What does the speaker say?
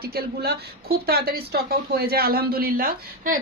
আর্টিকেলগুলো খুব তাড়াতাড়ি stock out হয়ে যায় আলহামদুলিল্লাহ। হ্যাঁ।